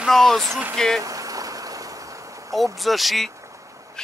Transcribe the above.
980.